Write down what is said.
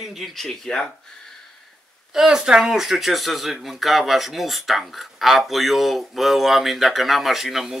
Din Cehia. Ăsta nu știu ce să zic, mâncava-aș Mustang. Apoi eu, bă, oameni, dacă n-am mașină Mustang,